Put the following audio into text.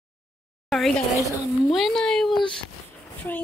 Sorry guys, when I was trying